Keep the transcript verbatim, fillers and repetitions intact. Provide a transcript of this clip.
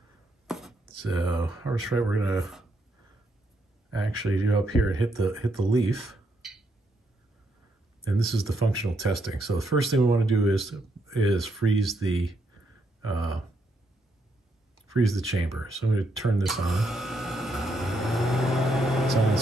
So Harvest Right, we're gonna actually go up here and hit the hit the leaf. And this is the functional testing. So the first thing we wanna do is, is freeze the uh, freeze the chamber. So I'm gonna turn this on. It's on.